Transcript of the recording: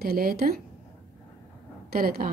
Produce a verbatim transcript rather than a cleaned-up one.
تلاتة، تلات.